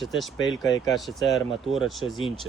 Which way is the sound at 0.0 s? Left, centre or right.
Centre.